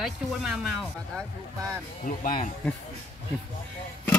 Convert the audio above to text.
ហើយជួលមក បាទហើយលក់បាន លក់បាន។